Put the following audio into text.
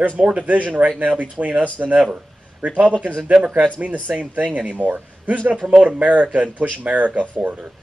There's more division right now between us than ever. Republicans and Democrats mean the same thing anymore. Who's going to promote America and push America forward?